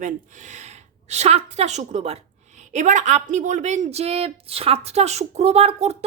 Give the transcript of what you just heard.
7টা শুক্রবার। এবার আপনি বলবেন যে 7টা শুক্রবার করতে